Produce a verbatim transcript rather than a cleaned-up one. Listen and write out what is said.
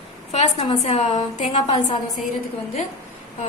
First நம்ம ச- தேங்காய் பால் சாதம் செய்கிறதுக்கு வந்து.